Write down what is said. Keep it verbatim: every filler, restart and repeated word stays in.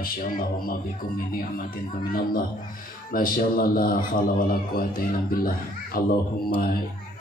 Masya Allah wa ma bikum min ni'matin faminallah. Masya Allah la hawla wa la quwata illa billah. Allahumma.